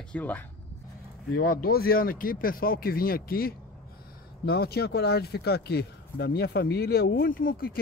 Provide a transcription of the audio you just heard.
Aqui lá. E eu há 12 anos aqui, pessoal que vinha aqui não tinha coragem de ficar aqui. Da minha família, o último que